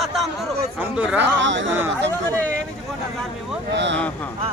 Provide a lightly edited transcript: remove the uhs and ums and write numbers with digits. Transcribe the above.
అమ్ముతుర్రా? ఆహా.